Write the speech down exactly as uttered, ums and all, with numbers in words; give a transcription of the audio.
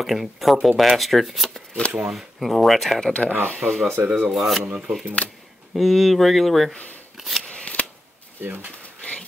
Fucking purple bastard. Which one? Rattata. Oh, I was about to say, there's a lot of them in Pokemon. Ooh, regular rare. Yeah.